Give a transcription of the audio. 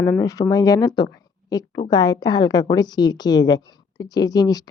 বানানোর সময় জানো তো একটু গায়েতে হালকা করে চিড় খেয়ে যায়। তো যে জিনিসটা।